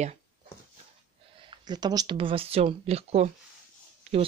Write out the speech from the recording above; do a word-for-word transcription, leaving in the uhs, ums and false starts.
Для того, чтобы у вас все легко и